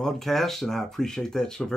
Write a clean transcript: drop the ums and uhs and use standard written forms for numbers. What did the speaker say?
Broadcast, and I appreciate that so very